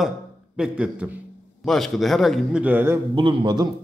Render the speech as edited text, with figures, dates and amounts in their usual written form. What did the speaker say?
Beklettim. Başka da herhangi bir müdahale bulunmadım.